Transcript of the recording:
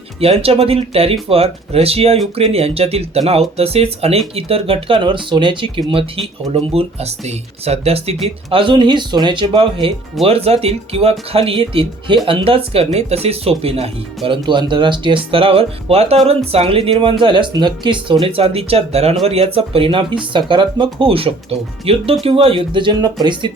यांच्यामधील tariff war, Russia Ukraine यांच्यातील तणाव तसेच अनेक इतर घटकांवर सोन्याची किंमत ही अवलंबून असते. सध्या स्थितीत अजूनही सोन्याचे भाव हे वर जातील किंवा खाली येतील हे अंदाज करणे तसे सोपे नाही, परंतु आंतरराष्ट्रीय स्तरावर वातावरण चांगले निर्माण झाल्यास नक्कीच सोने चांदीच्या दरांवर याचा परिणामही सकारात्मक होऊ शकतो. युद्ध किंवा युद्धजन्य परिस्थिती.